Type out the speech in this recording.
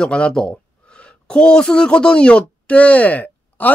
のかなと。こうすることによって、